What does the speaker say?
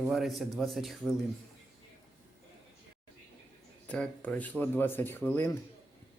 Вариться 20 хвилин. Так, пройшло 20 хвилин.